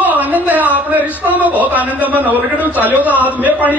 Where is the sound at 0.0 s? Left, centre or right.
Right.